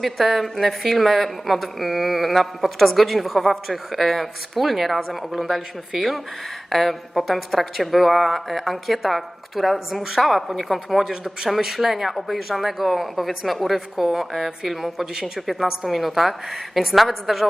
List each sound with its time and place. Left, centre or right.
0.0 s speech: centre
6.7 s speech: centre